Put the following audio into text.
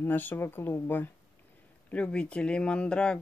Нашего клуба любителей мандрагор.